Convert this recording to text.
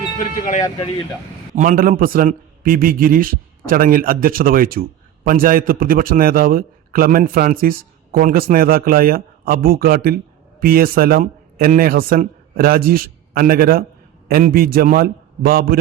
വിസ്മരിച്ചു കളയാൻ കഴിയില്ല. മണ്ഡലം president PB Girish ചടങ്ങിൽ അധ്യക്ഷത വഹിച്ചു. പഞ്ചായത്ത് പ്രതിപക്ഷ നേതാവ് ക്ലമന്റ് ഫ്രാൻസിസ്, കോൺഗ്രസ് നേതാക്കളായ അബു കാട്ടിൽ, PA Salam, NA Hasan, Rajeesh Annakara, NB Jamal, Babu.